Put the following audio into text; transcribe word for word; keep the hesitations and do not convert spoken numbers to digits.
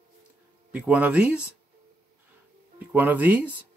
Pick one of these. Pick one of these.